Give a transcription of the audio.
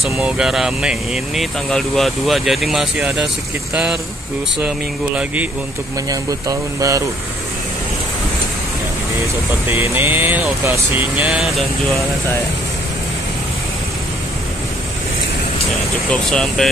Semoga rame. Ini tanggal 22, jadi masih ada sekitar seminggu lagi untuk menyambut tahun baru. Ya, jadi seperti ini lokasinya dan jualan saya. Ya, cukup sampai.